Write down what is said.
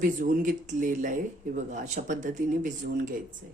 भिजवून घेतलेलं आहे. हे बघा, अशा पद्धतीने भिजवून घ्यायचं आहे.